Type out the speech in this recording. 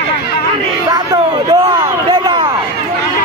Satu, dua, tiga.